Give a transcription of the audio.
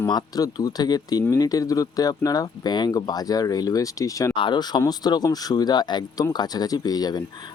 মাত্র 2 থেকে 3 মিনিটের দূরত্বে আপনারা ব্যাংক, বাজার, রেলওয়ে স্টেশন, আরও সমস্ত রকম সুবিধা একদম কাছাকাছি পেয়ে যাবেন।